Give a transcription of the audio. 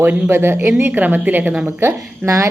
9 എന്നീ ക്രമത്തിലൊക്കെ നമുക്ക്